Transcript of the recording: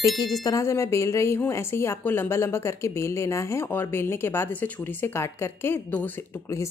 देखिए जिस तरह से मैं बेल रही हूँ ऐसे ही आपको लंबा लंबा करके बेल लेना है और बेलने के बाद इसे छुरी से काट करके दो हिस्से।